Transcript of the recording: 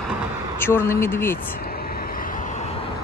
Черный медведь.